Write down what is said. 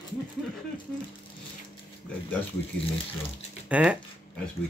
That's wickedness, though. Eh? That's wickedness.